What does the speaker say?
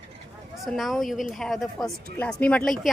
So now you will have the first class. मी म्हटलं इथे.